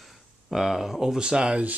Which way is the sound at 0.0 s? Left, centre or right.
Centre.